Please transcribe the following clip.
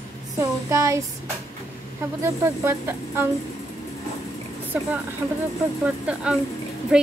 So guys, habang pagbata ang.